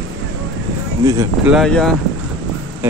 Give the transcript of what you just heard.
Dice playa.